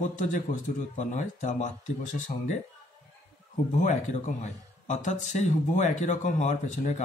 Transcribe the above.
অপত্য যে কোষ দুটো উৎপন্ন হয় তা মাতৃকোষের সঙ্গে হুবহু একই রকম হয়। অর্থাৎ সেই হুবহু একই রকম হওয়ার পেছনে।